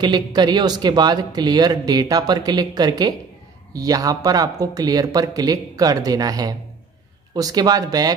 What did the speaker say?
Click करिए। उसके बाद क्लियर डेटा पर क्लिक करके यहाँ पर आपको क्लियर पर क्लिक कर देना है। उसके बाद बैक।